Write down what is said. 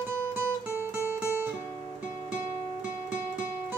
(no speech)